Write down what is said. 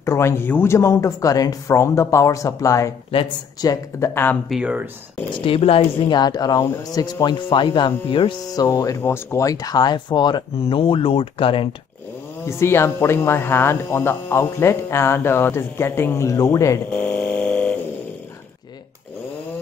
Drawing huge amount of current from the power supply. Let's check the amperes. Stabilizing at around 6.5 amperes, so it was quite high for no load current. You see, I'm putting my hand on the outlet and it is getting loaded. Okay.